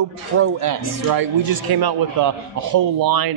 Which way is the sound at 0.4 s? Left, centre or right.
Right.